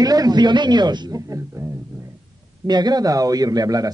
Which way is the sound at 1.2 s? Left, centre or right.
Right.